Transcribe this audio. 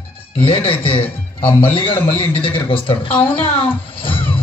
Late అయితే ఆ మల్లిగాడు మళ్ళీ ఇంటి దగ్గరికి వస్తాడు. అవునా?